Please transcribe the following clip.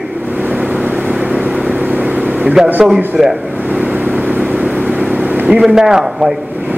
He's gotten so used to that. Even now, like,